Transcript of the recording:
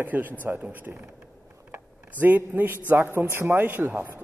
Kirchenzeitung stehen. Seht nicht, sagt uns schmeichelhaft.